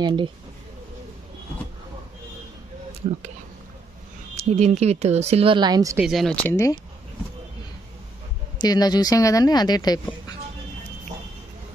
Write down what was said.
అండి. ఓకే, దీనికి with silver lines design వచ్చింది. ఇది ఇందాక చూసాం కదండి, అదే టైపు.